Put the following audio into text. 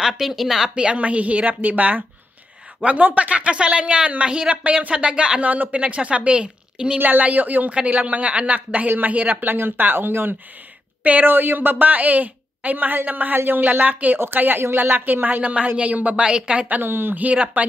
Atin inaapi ang mahihirap, di ba? Huwag mong pakakasalan yan. Mahirap pa yan sa daga. Ano-ano pinagsasabi. Inilalayo yung kanilang mga anak dahil mahirap lang yung taong yon. Pero yung babae ay mahal na mahal yung lalaki o kaya yung lalaki mahal na mahal niya yung babae kahit anong hirap pa.